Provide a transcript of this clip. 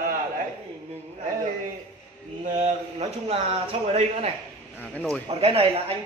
Đấy. Đấy, nói chung là xong ở đây nữa này. À, cái nồi. Còn cái này là anh.